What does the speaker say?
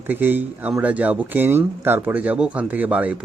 থেকেই আমরা যাব ক্যানিং, তারপরে যাব ওখান থেকে বারুইপুর।